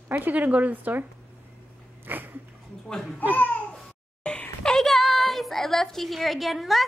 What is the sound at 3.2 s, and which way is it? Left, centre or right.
Speech, left.